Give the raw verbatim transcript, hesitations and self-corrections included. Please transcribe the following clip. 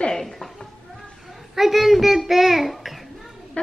Big. I didn't do big.